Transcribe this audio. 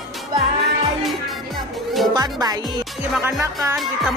Bye. Bukan bayi. Lagi makan-makan, kita.